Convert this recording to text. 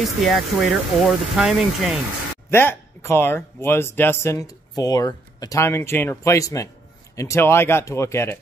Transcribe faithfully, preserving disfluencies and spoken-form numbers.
The actuator or the timing chains. That car was destined for a timing chain replacement until I got to look at it.